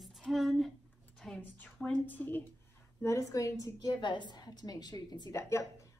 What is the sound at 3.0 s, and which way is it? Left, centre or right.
Speech, left.